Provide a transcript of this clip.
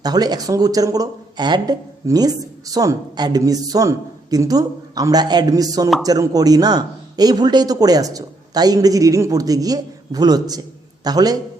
তাহলে একসঙ্গে উচ্চারণ করো, অ্যাডমিশন, অ্যাডমিশন। কিন্তু আমরা অ্যাডমিশন উচ্চারণ করি না, এই ভুলটাই তো করে আসছো, তাই ইংরেজি রিডিং পড়তে গিয়ে ভুল হচ্ছে। তাহলে।